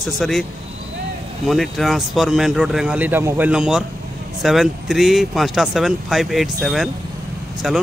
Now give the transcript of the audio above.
Accessory, money transfer, main road, Rengali. ଇଟା mobile number 73777587। ଚାଲୁନ୍।